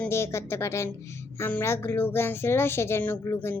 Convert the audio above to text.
দিয়ে করতে পারেন। আমরা গ্লুগান ছিল সেজন্য গ্লুগান।